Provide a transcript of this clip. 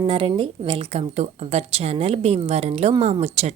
ఉన్నారండి? Welcome to our channel భీమవరంలో మా ముచ్చట.